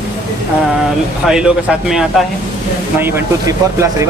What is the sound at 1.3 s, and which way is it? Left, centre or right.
Speech, centre.